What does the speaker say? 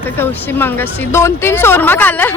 तर कौशी मंगाशी दोन तीन शोरमा खाल्ला.